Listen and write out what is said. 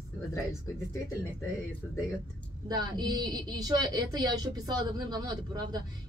В израильскую действительность, да, и создает. Да, и еще это я еще писала давным-давно, это правда.